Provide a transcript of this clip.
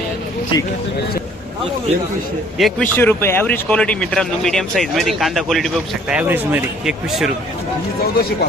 ठीक आहे. 2100 रुपये ॲव्हरेज क्वालिटी मित्रांनो. मीडियम साईजमध्ये कांदा क्वालिटी बघू शकता. ॲव्हरेजमध्ये 2100 रुपये. 1400.